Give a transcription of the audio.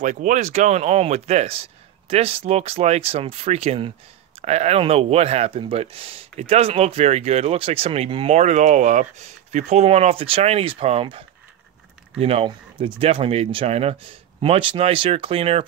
Like, what is going on with this? This looks like some freaking, I don't know what happened, but it doesn't look very good. It looks like somebody marred it all up. If you pull the one off the Chinese pump, you know, it's definitely made in China. Much nicer, cleaner.